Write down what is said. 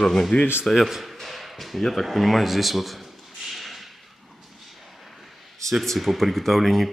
Пожарные двери стоят. Я так понимаю, здесь вот секции по приготовлению.